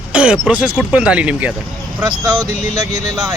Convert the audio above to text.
Process कुठपर्यंत आली नेमकी आता? प्रस्ताव दिल्लीला गेलेला आहे.